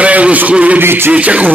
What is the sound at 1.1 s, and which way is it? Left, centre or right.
Speech, right.